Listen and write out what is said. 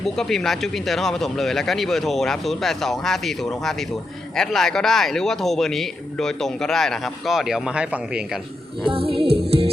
บุ๊กก็พิมพ์ร้านจุ๊บอินเตอร์นครปฐมเลย แล้วก็นี่เบอร์โทรนะครับ 0825406540 add ไลน์ก็ได้หรือว่าโทรเบอร์นี้โดยตรงก็ได้นะครับ ก็เดี๋ยวมาให้ฟังเพลงกัน